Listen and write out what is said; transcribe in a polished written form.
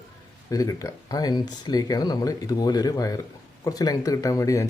ഇതിൽ കിട്ടുക. ആ എൻഡ്സിലേക്കാണ് നമ്മൾ ഇതുപോലൊരു വയർ കുറച്ച് ലെങ്ത്ത് കിട്ടാൻ വേണ്ടി ഞാൻ.